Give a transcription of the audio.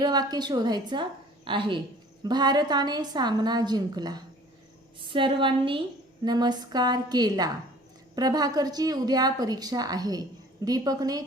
वाक्य शोधायचं आहे. भारताने सामना जिंकला. सर्वांनी नमस्कार केला. प्रभाकरची उद्या परीक्षा आहे. दीपकने.